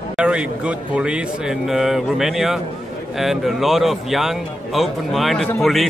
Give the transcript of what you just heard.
Very good police in Romania and a lot of young, open-minded police.